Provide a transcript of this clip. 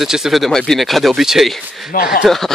De ce se vede mai bine ca de obicei? No.